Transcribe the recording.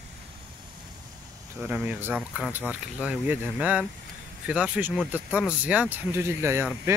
Twaram iɣzar ameqqran, tbarek Llah, yiwi-d aman. Fi ḍarf ij n lmudda tameẓyant, lḥemdu lillah ya Rebbi.